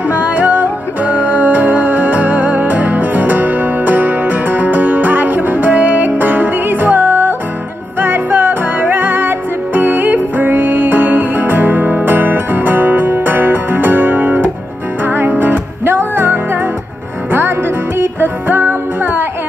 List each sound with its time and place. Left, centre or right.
0.1 s music: right